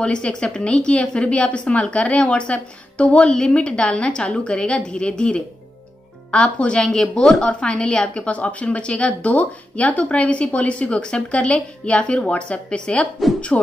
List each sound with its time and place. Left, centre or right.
0.0 s a woman's voice: centre